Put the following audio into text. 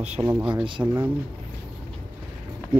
Sallallahu Alaihi Wasallam.